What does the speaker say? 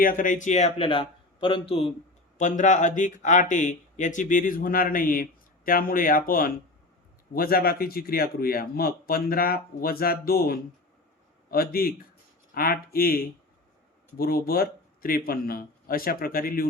करायची आहे आपल्याला, परंतु 15 अधिक 8 ए याची बेरीज होणार नाहीये, त्यामुळे आपण वजाबाकीची क्रिया करूया. मग 15 वजा 2 अधिक 8 ए बरोबर 53 अशा प्रकारे लिहू.